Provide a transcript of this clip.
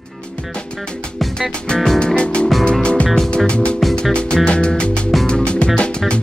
(no speech)